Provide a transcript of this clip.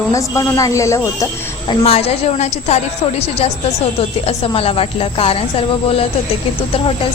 जेवणच बनवून आणलेलं होतं, पण माझ्या जेवणाची तारीफ थोडीशी जास्तच होत होती असं मला वाटलं, कारण सर्व बोलत होते की तू तर हॉटेल.